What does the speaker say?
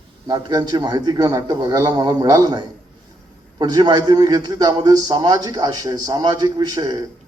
नाटकांची माहिती किंवा नाट्य बघायला मला मिळालं नाही, पण जी माहिती मी घेतली त्यामध्ये सामाजिक आशय, सामाजिक विषय.